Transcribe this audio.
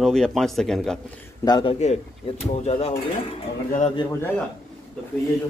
हो गया 5 सेकेंड का डाल करके, ये तो बहुत ज़्यादा हो गया। अगर ज़्यादा देर हो जाएगा तो फिर ये जो।